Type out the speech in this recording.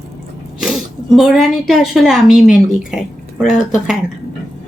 বোরহানিটা আসলে আমি মেনলি খাই, ওরা তো খায় না।